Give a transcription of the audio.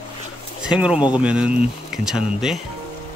생으로 먹으면은 괜찮은데.